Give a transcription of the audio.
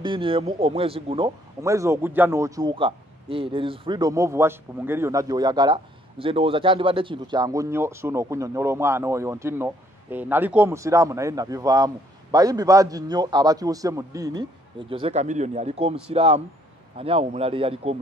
Ddiini emu omwezi guno, omwezi ogujja n'okyuka. There is freedom of worship mu ngeri yonna gy'oyagala. Nze ndowooza kyandibadde kintu kyangu nnyo Suuna okunnyonnyola omwana oyo nti nno naliko omusiraamu naye nabivaamu. Bayimbi bangi nnyo abakyuse mu ddiini. Jose Chameleone yaliko omusiraamu, ani awo omulala eyaliko?